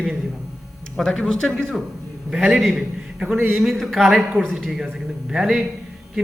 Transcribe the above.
Email দিবা। কথা কি বুঝছেন কিছু? Valid email. এখন এই ইমেল তো কালেক্ট করছি ঠিক আছে, কিন্তু ভ্যালিড।